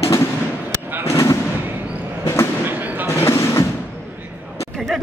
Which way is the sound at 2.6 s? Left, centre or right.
Right.